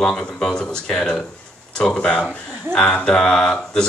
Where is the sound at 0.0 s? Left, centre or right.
Centre.